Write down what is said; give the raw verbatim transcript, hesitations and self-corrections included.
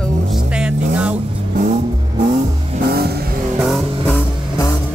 Standing out.